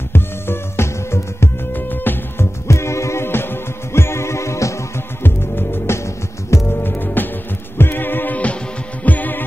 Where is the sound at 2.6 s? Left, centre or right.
Left.